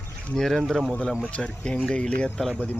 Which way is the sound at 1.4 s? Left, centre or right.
Left.